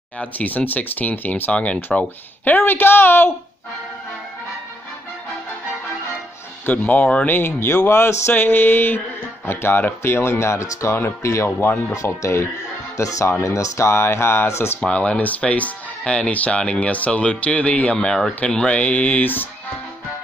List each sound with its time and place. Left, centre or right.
0.2 s speech: left
6.6 s speech: left
8.4 s speech: left
11.0 s speech: left
11.9 s speech: left
14.8 s speech: left